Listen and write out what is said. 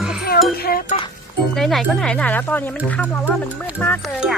โอเคโอเคไป ไหนๆก็ไหนๆแล้วตอนนี้มันค่ำแล้วว่ามันมืดมากเลยอะ